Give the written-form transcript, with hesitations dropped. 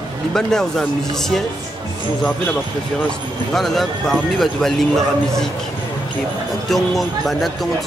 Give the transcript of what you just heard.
Libanda ya kozala musicien, kozala mpe na bapréférence. Ngai naza parmi bato balingaka musique ke ntongo banda ntongo.